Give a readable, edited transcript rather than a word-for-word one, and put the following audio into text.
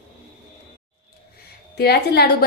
तिळाचे लाडू.